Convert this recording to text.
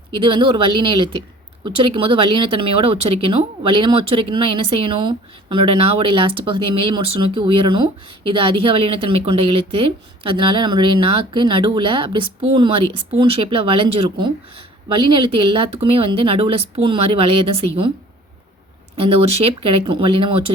இது வந்து ஒரு வல்லின எழுத்து. உச்சரிக்கும் போது வல்லினத்தன்மையோடு உச்சரிக்கணும். வல்லினமாக உச்சரிக்கணும்னா என்ன செய்யணும்? நம்மளோட நாவோடைய லாஸ்ட் பகுதியை மேல் முரசு நோக்கி உயரணும். இது அதிக வல்லினத்தன்மை கொண்ட எழுத்து. அதனால நம்மளுடைய நாக்கு நடுவில் அப்படியே ஸ்பூன் மாதிரி, ஸ்பூன் ஷேப்பில் வளைஞ்சிருக்கும். வல்லின எழுத்து எல்லாத்துக்குமே வந்து நடுவில் ஸ்பூன் மாதிரி வளைய தான் செய்யும். அந்த ஒரு ஷேப் கிடைக்கும் வல்லினமாக உச்சரிக்கும்.